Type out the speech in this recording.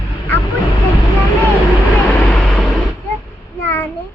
അപ്പൊ ഉച്ചയ്ക്ക് ഞാൻ.